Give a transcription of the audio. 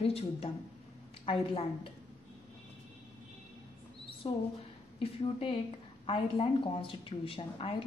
చూద్దాం, Ireland. So if you take Ireland constitution.